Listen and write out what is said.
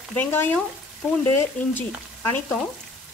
வெங்காயம், பூண்டு, இஞ்சி அனைத்தும்.